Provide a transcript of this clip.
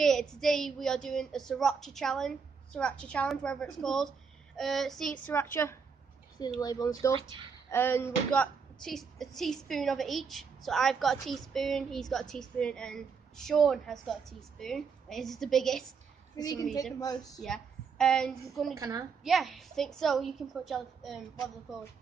Today we are doing a Sriracha challenge, whatever it's called. See, it's Sriracha. See the label and stuff. And we've got a teaspoon of it each. So I've got a teaspoon, he's got a teaspoon, and Sean has got a teaspoon. His is the biggest. Maybe you can take the most. Yeah. And we're going to. Can I? Yeah, I think so. You can put jelly, whatever they're called.